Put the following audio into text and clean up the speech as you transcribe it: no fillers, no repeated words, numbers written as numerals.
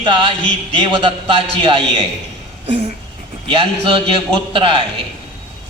ही देवदत्ताची आई आहे. यांचं जे गोत्र आहे.